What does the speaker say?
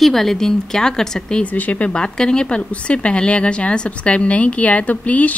वाले दिन क्या कर सकते हैं, इस विषय पे बात करेंगे। पर उससे पहले अगर चैनल सब्सक्राइब नहीं किया है तो प्लीज़।